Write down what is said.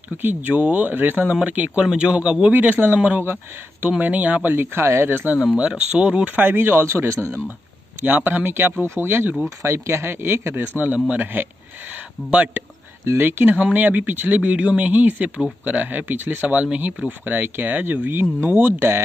क्योंकि जो rational number के इक्वल में जो होगा वो भी रेशनल नंबर होगा। तो मैंने यहाँ पर लिखा है rational number, so √5 is also rational number। यहाँ पर हमें क्या प्रूफ हो गया, जो √5 क्या है, एक रेशनल नंबर है। बट लेकिन हमने अभी पिछले वीडियो में ही इसे प्रूफ करा है, पिछले सवाल में ही प्रूफ करा है, क्या है, जो we know.